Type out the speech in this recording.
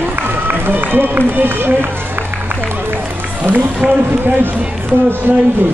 I've got Crookham District. I need clarification from First Lady.